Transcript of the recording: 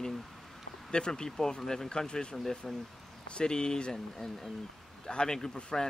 Meeting different people from different countries, from different cities, and having a group of friends.